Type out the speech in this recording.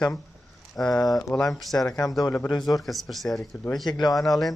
وەڵامی پرسیارەکان بدەوە لەبەرەوەی زۆر کەس پرسیاری کردووە. یەکێک لەوانە ئەڵێن.